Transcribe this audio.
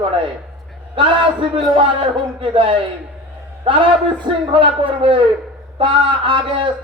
করে, কারা সিভিল ওয়ারের হুমকি দেয়, কারা বিশৃঙ্খলা করবে, তা আগে।